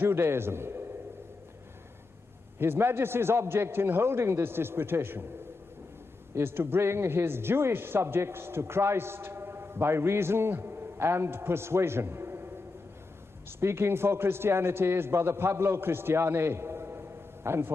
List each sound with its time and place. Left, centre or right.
0.0 s a man's voice: right
2.6 s speech: right
6.3 s speech: right
13.5 s a man's voice: right